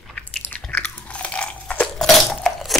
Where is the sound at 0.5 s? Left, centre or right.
Left.